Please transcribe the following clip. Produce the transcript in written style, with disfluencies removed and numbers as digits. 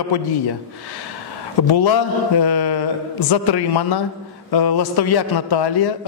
Подія. Була затримана Ластов'як Наталія.